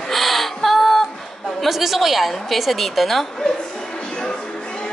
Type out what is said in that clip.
Ah, mas gusto ko yan kaysa dito, no?